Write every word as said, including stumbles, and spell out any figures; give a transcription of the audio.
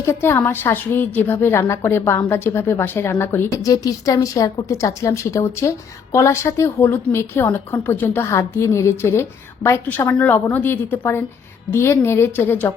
সেক্ষেত্রে আমার শাশুড়ি যেভাবে রান্না করে বা আমরা যেভাবে বাসায় রান্না করি, যে টিপসটা আমি শেয়ার করতে চাচ্ছিলাম সেটা হচ্ছে কলার সাথে হলুদ মেখে অনেকক্ষণ পর্যন্ত হাত দিয়ে নেড়ে চেড়ে বা একটু সামান্য লবণও দিয়ে দিতে পারেন, দিয়ে নেড়ে চেড়ে।